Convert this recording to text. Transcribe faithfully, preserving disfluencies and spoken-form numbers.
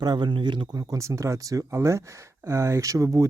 правильну вірну концентрацію, але е, якщо ви будете